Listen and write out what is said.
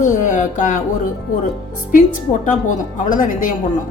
ஒரு ஸ்பிஞ்ச் போட்டால் போதும், அவ்வளோதான் வெந்தயம் போடணும்.